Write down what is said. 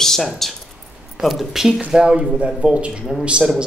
of the peak value of that voltage. Remember we said it was